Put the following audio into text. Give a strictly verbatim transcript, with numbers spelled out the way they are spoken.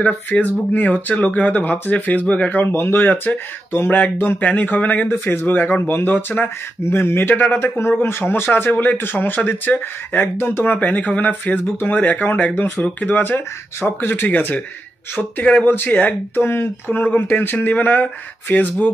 এটা ফেসবুক নিয়ে হচ্ছে, লোকে হয়তো ভাবছে যে ফেসবুক অ্যাকাউন্ট বন্ধ হয়ে যাচ্ছে, তোমরা একদম প্যানিক হবে না, কিন্তু ফেসবুক অ্যাকাউন্ট বন্ধ হচ্ছে না। মেটাডাটাতে কোনো রকম সমস্যা আছে বলে একটু সমস্যা দিচ্ছে, একদম তোমরা প্যানিক হবে না। ফেসবুক তোমাদের অ্যাকাউন্ট একদম সুরক্ষিত আছে, সব কিছু ঠিক আছে। সত্যিকারে বলছি, একদম কোনো রকম টেনশন নিবে না। ফেসবুক।